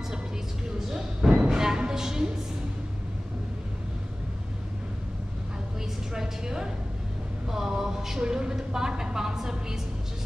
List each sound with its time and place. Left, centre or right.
0.7 s music: centre
6.1 s a sound: centre
8.2 s a woman's voice: centre